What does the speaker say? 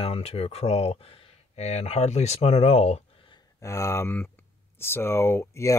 Down to a crawl and hardly spun at all. So yeah.